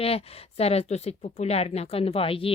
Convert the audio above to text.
Зараз досить популярна канва є.